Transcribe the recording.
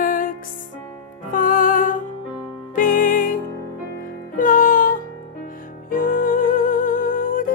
X, Fa, B, La, U.